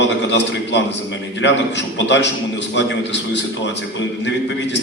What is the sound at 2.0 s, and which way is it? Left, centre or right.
Speech, left.